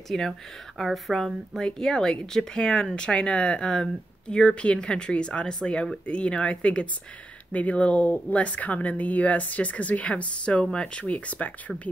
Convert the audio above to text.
Are from like, yeah, like Japan, China, European countries. Honestly, I think it's maybe a little less common in the US just because we have so much we expect from people.